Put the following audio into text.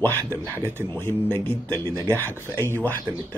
واحدة من الحاجات المهمة جدا لنجاحك في أي واحدة من.